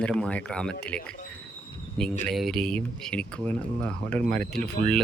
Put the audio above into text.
സുന്ദരമായ ഗ്രാമത്തിലേക്ക് നിങ്ങളേവരെയും ക്ഷണിക്കുകയാണ്. അള്ളാഹ്, അവിടെ ഒരു മരത്തിൽ ഫുള്ള്.